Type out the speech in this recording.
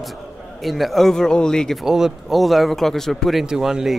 In the overall league, if all the overclockers were put into one league,